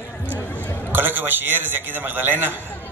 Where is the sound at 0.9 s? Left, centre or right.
Right.